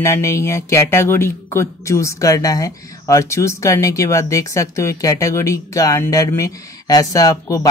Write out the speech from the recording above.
नहीं है, कैटेगरी को चूज करना है। और चूज करने के बाद देख सकते हो कैटेगरी का अंडर में ऐसा आपको।